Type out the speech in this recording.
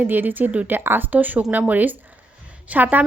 দিয়ে দিচ্ছি দুইটা আস্ত শুকনা মরিচ। সাথে আমি